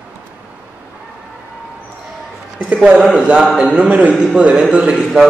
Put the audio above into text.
Este cuadro nos da el número y tipo de eventos registrados.